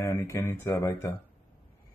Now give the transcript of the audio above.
אני כן אצא הביתה.